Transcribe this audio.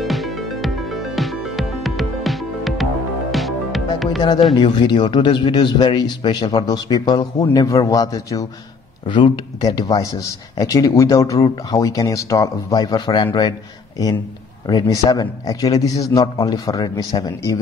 Back with another new video. Today's video is very special for those people who never wanted to root their devices. Actually, without root, how we can install Viper for Android in Redmi 7. Actually, this is not only for Redmi 7.